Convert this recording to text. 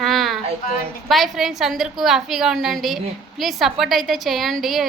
Bye friends, అందరికీ హ్యాపీగా ఉండండి. ప్లీజ్ సపోర్ట్ అయితే చేయండి.